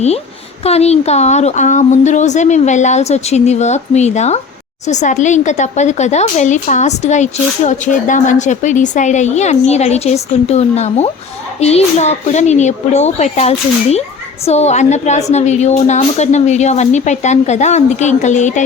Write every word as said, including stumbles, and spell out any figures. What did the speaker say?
కానీ ఇంకా ఆరు ఆ ముందు రోజే మేము వెళ్ళాల్సి వచ్చింది వర్క్ మీద. సో సర్లే, ఇంకా తప్పదు కదా, వెళ్ళి ఫాస్ట్గా ఇచ్చేసి వచ్చేద్దామని చెప్పి డిసైడ్ అయ్యి అన్నీ రెడీ చేసుకుంటూ ఉన్నాము. ఈ వ్లాగ్ కూడా నేను ఎప్పుడో పెట్టాల్సింది. సో అన్నప్రాసన వీడియో, నామకరణం వీడియో అవన్నీ పెట్టాను కదా, అందుకే ఇంకా లేట్.